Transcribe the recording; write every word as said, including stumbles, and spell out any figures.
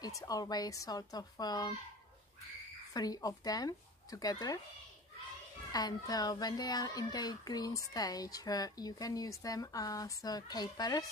It's always sort of uh, three of them together. And uh, when they are in the green stage, uh, you can use them as uh, capers.